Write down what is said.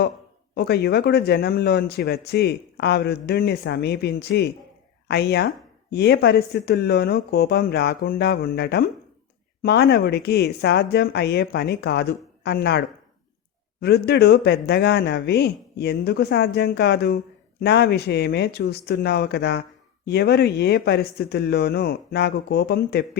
ఒక యువకుడు జనంలోంచి వచ్చి ఆ వృద్ధుణ్ణి సమీపించి, అయ్యా, ఏ పరిస్థితుల్లోనూ కోపం రాకుండా ఉండటం మానవుడికి సాధ్యం అయ్యే పని కాదు అన్నాడు. వృద్ధుడు పెద్దగా నవ్వి, ఎందుకు సాధ్యం కాదు? నా విషయమే చూస్తున్నావు కదా. ఎవరు ఏ పరిస్థితుల్లోనూ నాకు కోపం తెప్పి.